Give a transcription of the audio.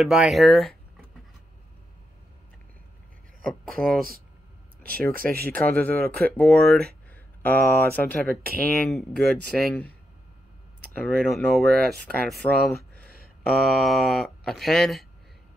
By her. Up close. She looks like she comes with a little clipboard, some type of canned goods thing. I really don't know where that's kind of from. A pen.